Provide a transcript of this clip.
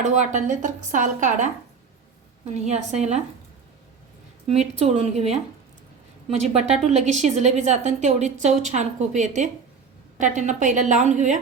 वाटले तर साल काढा आणि हे असं ह्याला मीठ चोळून घेऊया. म्हणजे बटाटू लगेच शिजलं बी जातं आणि तेवढी चव छान खूप येते. बटाट्यांना पहिलं लावून घेऊया.